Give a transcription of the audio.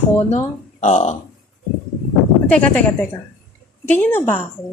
Ako, no? Oo. Teka, teka, teka. Ganyan na ba ako?